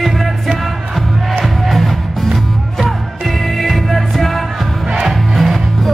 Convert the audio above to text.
Venezia. Venezia.